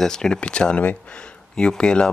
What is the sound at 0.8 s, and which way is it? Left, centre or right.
Speech, left.